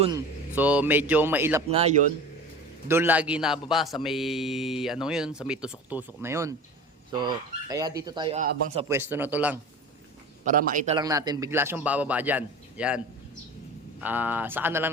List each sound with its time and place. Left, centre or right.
0.5 s a man's voice: centre
1.7 s speech: right
2.8 s a man's voice: centre
8.9 s a man's voice: centre
10.4 s a man's voice: right
10.9 s a man's voice: centre
14.0 s a man's voice: centre